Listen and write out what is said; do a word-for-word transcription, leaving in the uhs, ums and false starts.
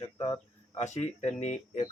शकतात, अशी त्यांनी एक.